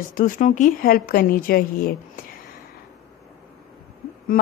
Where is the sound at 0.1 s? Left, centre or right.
Left.